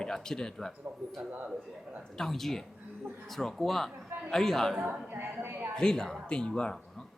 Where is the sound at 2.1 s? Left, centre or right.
Centre.